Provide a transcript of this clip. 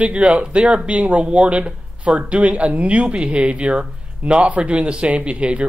Figure out they are being rewarded for doing a new behavior, not for doing the same behavior.